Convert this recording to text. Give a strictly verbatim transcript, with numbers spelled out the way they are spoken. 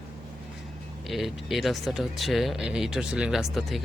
এই রাস্তাটা হচ্ছে ইটার সিলিং রাস্তা থেকে।